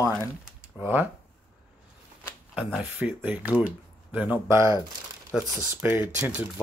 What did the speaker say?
Right? And they fit, they're good. They're not bad. That's the spare tinted